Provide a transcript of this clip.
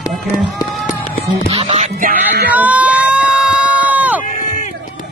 Také.